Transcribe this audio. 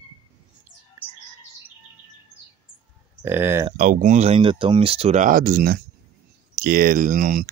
Alguns ainda estão misturados, né? Que ele não.